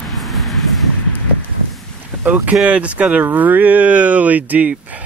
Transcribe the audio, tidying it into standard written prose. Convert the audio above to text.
Okay, I just got a really deep